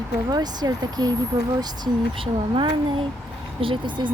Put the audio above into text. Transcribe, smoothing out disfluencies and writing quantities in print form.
Lipowości, ale takiej lipowości nieprzełamanej. Jeżeli ktoś coś